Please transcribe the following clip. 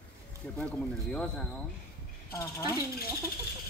Se pone como nerviosa, ¿no? Ajá. Ay, no.